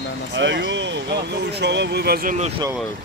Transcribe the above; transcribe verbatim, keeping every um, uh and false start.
Hə, yox, uşaqlar vurmazlar uşaqlar.